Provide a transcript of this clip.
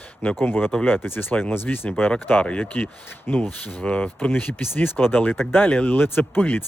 на якому виготовляють ці славнозвісні байрактари, які, ну, про них і пісні складали і так далі, але це пилі.